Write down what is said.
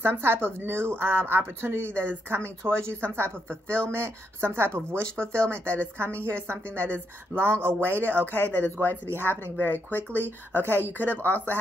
Some type of new opportunity that is coming towards you, some type of fulfillment, some type of wish fulfillment that is coming here, something that is long awaited, okay, that is going to be happening very quickly, okay? You could have also